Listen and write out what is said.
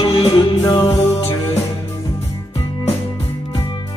You to notice.